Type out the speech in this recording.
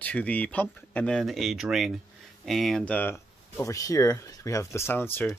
to the pump and then a drain. And over here we have the silencer.